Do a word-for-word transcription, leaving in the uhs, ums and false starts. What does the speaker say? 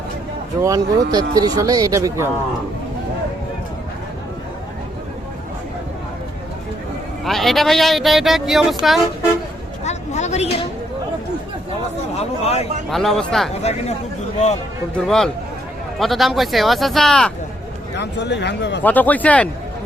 জোয়ান গরু তেত্রিশ হলে এটা বিক্রি হবে। আর এটা ভাইয়া, এটা এটা কি অবস্থা? ভালো করে গেল। ভালো অবস্থা, খুব দুর্বল। খুব দুর্বল। কত দাম কইছে? ও চাচা, দাম চল্লিশ ভাঙবে। কত কইছেন?